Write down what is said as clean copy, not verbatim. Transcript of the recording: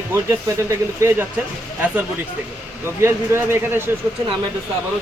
Gorgeous প্যাটার্নটা কিন্তু পেয়ে যাচ্ছেন এসআর বুটিক্স থেকে। তো ভিউয়ার্স, ভিডিও আমি এখানে শেষ করছি। আমি অ্যাড্রেসটা আবারও।